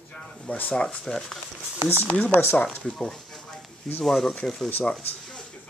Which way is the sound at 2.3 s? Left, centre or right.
Left.